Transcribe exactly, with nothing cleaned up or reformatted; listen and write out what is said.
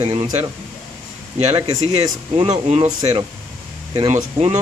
Teniendo un cero. Ya la que sigue es uno, uno, cero. Tenemos uno.